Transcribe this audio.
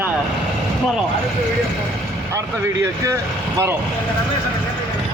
வரோம், அடுத்த வீடியோக்கு வரோம்.